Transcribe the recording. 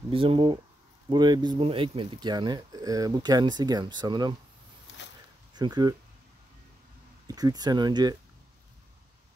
Bizim buraya biz bunu ekmedik yani. Bu kendisi gelmiş sanırım. Çünkü 2-3 sene önce.